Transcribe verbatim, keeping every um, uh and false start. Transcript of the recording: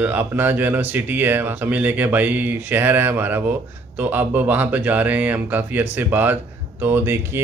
अपना जो है ना सिटी है, समझ लेके भाई शहर है हमारा वो। तो अब वहाँ पर जा रहे हैं हम काफ़ी अरसे बाद। तो देखिए।